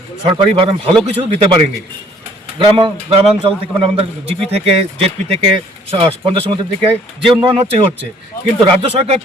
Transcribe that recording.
সরকারি ভালো কিছু দিতে পারেনি। গ্রামাঞ্চল থেকে, মানে আমাদের জিপি থেকে, জেডপি থেকে, পঞ্চায়েত সমিতি থেকে যে উন্নয়ন হচ্ছে হচ্ছে, কিন্তু রাজ্য সরকার।